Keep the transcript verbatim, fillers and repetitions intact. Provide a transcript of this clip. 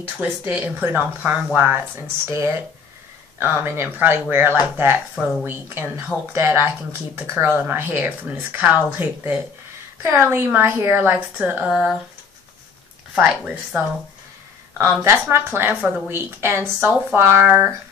Twist it and put it on perm wads instead. Um, and then probably wear it like that for the week and hope that I can keep the curl in my hair from this cowlick that apparently my hair likes to uh, fight with. So um, that's my plan for the week. And so far,